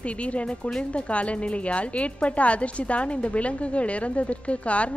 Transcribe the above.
திடீரென குளிர்ந்த காலநிலையால் ஏற்பட்ட அதிர்ச்சி தான் இந்த விலங்குகள் இறந்ததற்கு காரணம்.